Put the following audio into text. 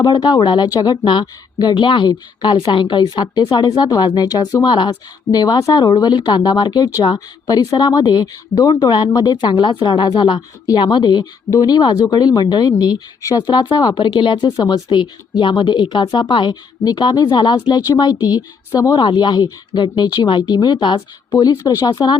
भडका उडाल्याच्या घटना घडल्या आहेत. काल सायंकाळी 7 ते 7:30 वाजण्याच्या सुमारास नेवासा रोडवरील कांदा मार्केटच्या परिसरामध्ये दोन टोळ्यांमध्ये चांगलाच राडा झाला. यामध्ये दोन्ही बाजूकडील मंडळींनी शस्त्राचा वापर केल्याचे समजते. यामध्ये एकाचा पाय निकामी झाला असल्याची माहिती समोर आली आहे. घटनेची माहिती मिळताच पोलीस प्रशासनाने.